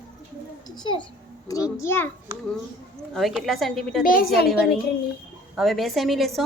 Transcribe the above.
Teacher, ત્રિજ્યા. હવે કેટલા સેન્ટીમીટર 2 ત્રિજ્યા લેવાની? સેન્ટીમીટરની. હવે 2 સેમી લેશો.